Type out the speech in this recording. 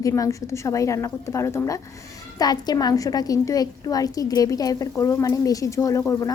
মাংস তো সবাই রান্না করতে পারো তোমরা। তো আজকের মাংসটা কিন্তু একটু আর কি গ্রেভি টাইপের করবো, মানে বেশি ঝোলও করবো না।